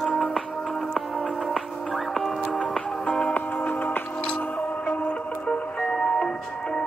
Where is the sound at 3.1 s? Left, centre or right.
Left.